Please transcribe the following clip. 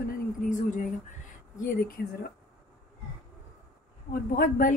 Increase हो जाएगा। ये देखें ज़रा, और बहुत बल्क।